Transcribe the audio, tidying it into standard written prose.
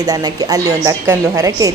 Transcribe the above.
ನಿಧಾನಕ್ಕೆ. ಅಲ್ಲಿ ಒಂದು ಅಕ್ಕಂದು ಹರಕೆ.